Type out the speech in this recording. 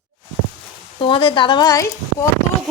তোমাদের দাদাভাই কত।